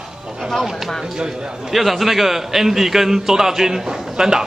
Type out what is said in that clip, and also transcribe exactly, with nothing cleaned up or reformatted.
还有我们的吗？第二场是那个 Andy 跟周大军单打。